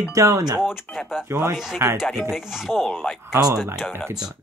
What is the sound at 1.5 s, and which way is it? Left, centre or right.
Speech, centre.